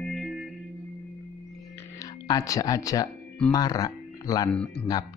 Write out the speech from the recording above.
Ajak-ajak marak lan.